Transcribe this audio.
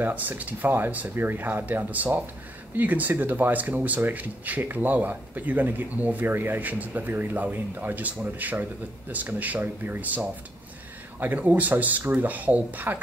About 65, so very hard down to soft. But you can see the device can also actually check lower, but you're going to get more variations at the very low end. I just wanted to show that this is going to show very soft. I can also screw the whole puck.